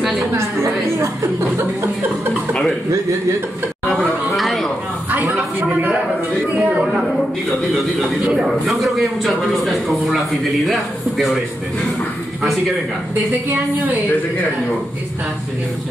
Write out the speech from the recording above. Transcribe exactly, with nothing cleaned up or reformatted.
Vale, a ver. A ver. Bien, bien, bien. A ver. Con la fidelidad. Dilo, dilo, dilo, dilo. No creo que haya muchos activistas como la fidelidad de Orestes. Así que venga. ¿Desde qué año es? ¿Desde qué año? Estás?